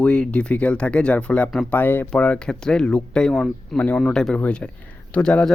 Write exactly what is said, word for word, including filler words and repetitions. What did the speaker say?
খুবই ডিফিকাল্ট থাকে, যার ফলে আপনার পায়ে পড়ার ক্ষেত্রে লুকটাই মানে অন্য টাইপের হয়ে যায়। তো যারা যারা।